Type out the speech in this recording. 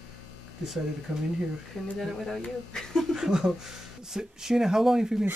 Decided to come in here. Couldn't have done it without you. So, Sheena, how long have you been